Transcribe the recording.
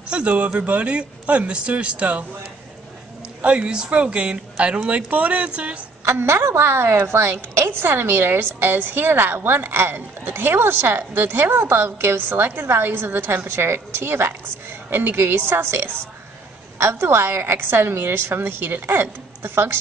Hello everybody, I'm Mr. Estelle. I use Rogaine. I don't like bald answers. A metal wire of length 8 centimeters is heated at one end. The table above gives selected values of the temperature T of x in degrees Celsius of the wire x centimeters from the heated end. The function